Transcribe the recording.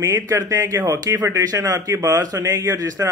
उम्मीद करते हैं कि हॉकी फेडरेशन आपकी बात सुनेगी और जिस तरह।